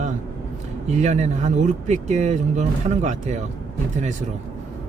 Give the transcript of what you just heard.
1년에는 한 5, 600개 정도는 파는 것 같아요. 인터넷으로.